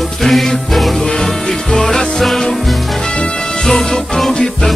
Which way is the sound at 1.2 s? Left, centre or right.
Centre.